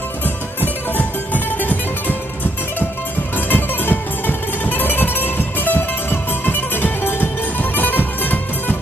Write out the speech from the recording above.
(no speech)